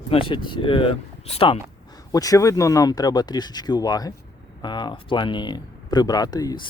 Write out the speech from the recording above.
Значить, стан. Очевидно, нам треба трішечки уваги в плані прибрати.